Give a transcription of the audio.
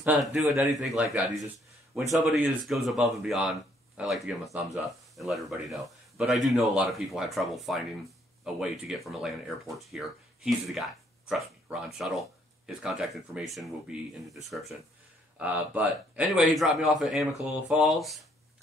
Not doing anything like that. He's just, when somebody goes above and beyond, I like to give him a thumbs up and let everybody know. But I do know a lot of people have trouble finding a way to get from Atlanta Airport to here. He's the guy. Trust me, Ron Shuttle. His contact information will be in the description. But anyway, he dropped me off at Amicalola Falls.